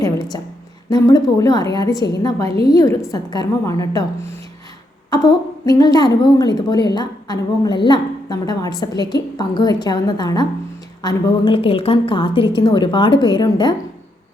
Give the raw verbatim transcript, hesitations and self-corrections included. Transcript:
വെളിച്ചം നമ്മൾ പോലും അറിയാതെ ചെയ്യുന്ന വലിയൊരു സത്കർമ്മമാണ് കേട്ടോ. അപ്പോൾ നിങ്ങളുടെ അനുഭവങ്ങൾ, ഇതുപോലെയുള്ള അനുഭവങ്ങളെല്ലാം നമ്മുടെ വാട്സപ്പിലേക്ക് പങ്കുവയ്ക്കാവുന്നതാണ്. അനുഭവങ്ങൾ കേൾക്കാൻ കാത്തിരിക്കുന്ന ഒരുപാട് പേരുണ്ട്.